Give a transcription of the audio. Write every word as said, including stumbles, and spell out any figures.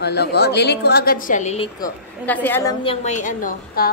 Ay, oo. Liliko agad siya, liliko. Kasi alam niyang may ano, ka.